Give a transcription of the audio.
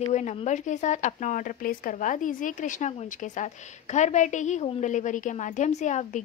हुए नंबर के साथ अपना ऑर्डर प्लेस करवा दीजिए कृष्णा कुंज के साथ। घर बैठे ही होम डिलीवरी के माध्यम से आप।